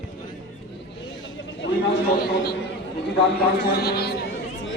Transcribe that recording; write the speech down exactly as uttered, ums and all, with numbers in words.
কুড়ি মাস প্রতিদান করেছেন।